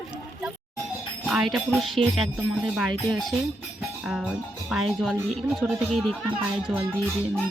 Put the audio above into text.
আর এটা পুরো শেষ একদম আমাদের বাড়িতে এসে পায়ে জল দিয়ে, এগুলো ছোটো থেকেই দেখতাম, পায়ে জল দিয়ে।